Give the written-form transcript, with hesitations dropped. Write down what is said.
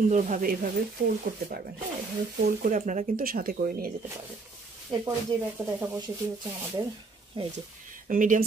সুন্দরভাবে এভাবে ফোল্ড করতে পারবেন। হ্যাঁ, এভাবে ফোল্ড করে আপনারা কিন্তু সাথে করে নিয়ে যেতে পারবেন। এরপরে যে ব্যাগটা দেখাবো সেটি হচ্ছে আমাদের এই যে মিডিয়াম।